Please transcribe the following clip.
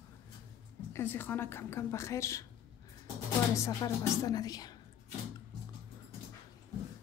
از این خانه کم کم بخیر بار سفر بستنه دیگه.